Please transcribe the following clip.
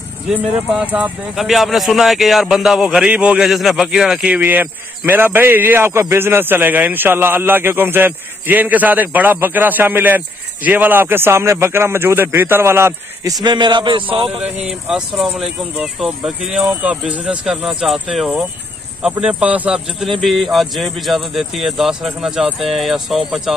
ये मेरे पास आप देख, कभी आपने सुना है कि यार बंदा वो गरीब हो गया जिसने बकरियां रखी हुई है। मेरा भाई ये आपका बिजनेस चलेगा इंशाल्लाह अल्लाह के हुक्म से। ये इनके साथ एक बड़ा बकरा शामिल है, ये वाला आपके सामने बकरा मौजूद है, भीतर वाला। इसमें मेरा भाई 100। रहीम अस्सलाम वालेकुम दोस्तों, बकरियों का बिजनेस करना चाहते हो अपने पास आप जितने भी आज जेब इजाजत देती है 10 रखना चाहते हैं या 100 50।